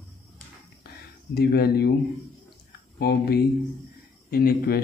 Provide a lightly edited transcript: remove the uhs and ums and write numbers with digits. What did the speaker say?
The value of b in equation.